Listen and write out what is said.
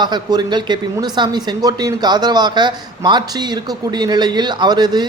கூறுங்கள். KP Munusamy செங்கோட்டையனுக்கு ஆதரவாக மாற்றி இருக்கக்கூடிய நிலையில் அவரது.